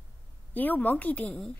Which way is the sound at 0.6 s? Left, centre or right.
Left.